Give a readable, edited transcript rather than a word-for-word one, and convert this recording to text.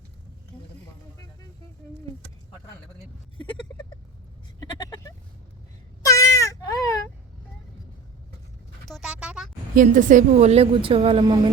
ఎంతసేపు ఒళ్ళే కూర్చోవాలా మమ్మీ?